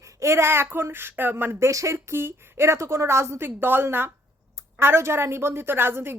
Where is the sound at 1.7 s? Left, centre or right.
Right.